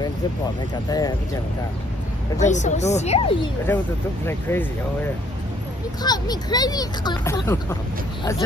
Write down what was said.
Why so serious? Play crazy over here. You call me crazy?